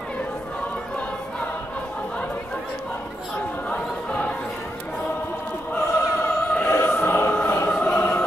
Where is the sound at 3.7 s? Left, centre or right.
Left.